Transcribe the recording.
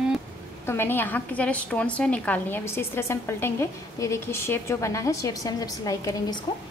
तो मैंने यहाँ के ज़रा स्टोन्स में निकाल लिया। इसे इस तरह से हम पलटेंगे, ये देखिए शेप जो बना है, शेप से हम जब सिलाई करेंगे इसको।